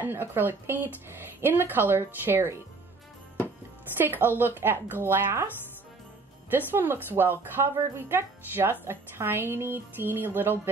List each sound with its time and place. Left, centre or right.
0.0 s speech: right
4.0 s speech: right
6.7 s speech: right